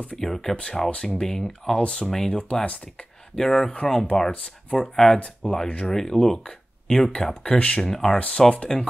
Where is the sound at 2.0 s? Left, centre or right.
Centre.